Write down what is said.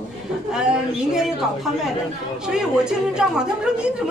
你应该有搞拍卖的，所以我精神状况，他们说你怎么？